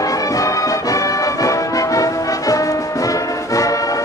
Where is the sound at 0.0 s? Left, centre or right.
Left.